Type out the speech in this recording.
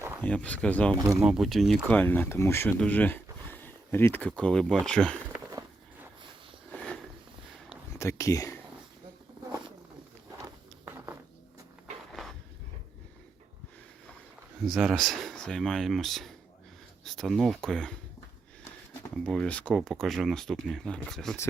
Я б сказав би, мабуть, унікальна, тому що дуже рідко коли бачу такі. Зараз займаємось встановкою. Обов'язково покажу наступний процес.